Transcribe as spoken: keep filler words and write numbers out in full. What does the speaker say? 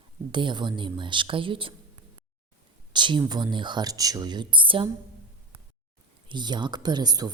Де вони мешкають? Чим вони харчуються? Як пересуваються?